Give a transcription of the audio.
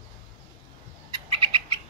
(no speech)